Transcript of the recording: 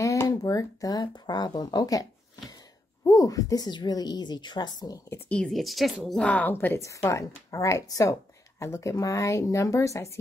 And work the problem. Okay. Whew, this is really easy. Trust me, it's easy. It's just long, but it's fun. All right, so I look at my numbers. I see